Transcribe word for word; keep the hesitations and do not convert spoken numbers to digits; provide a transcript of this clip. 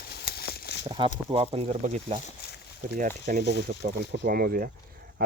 तर हा फुटवा आपण जर बघितला तर या ठिकाणी बघू शकतो आपण, फुटवा मोजूया.